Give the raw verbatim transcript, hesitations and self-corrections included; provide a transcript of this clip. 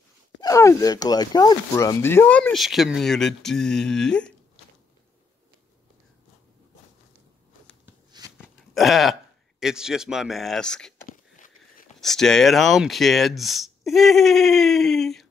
I look like I'm from the Amish community. Ah, it's just my mask. Stay at home, kids.